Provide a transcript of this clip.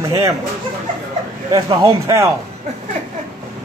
Hammond. That's my hometown.